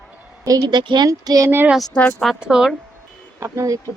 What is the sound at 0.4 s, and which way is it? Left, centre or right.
Speech, right.